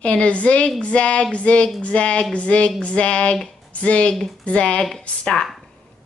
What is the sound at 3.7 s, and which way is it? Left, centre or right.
Speech, left.